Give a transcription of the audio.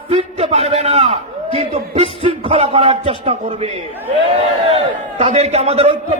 ফিরতে পারবে না, কিন্তু বিশৃঙ্খলা করার চেষ্টা করবে। তাদেরকে আমাদের ঐক্য।